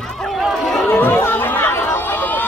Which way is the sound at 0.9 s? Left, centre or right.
Left.